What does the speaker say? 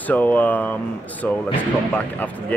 So let's come back after the game.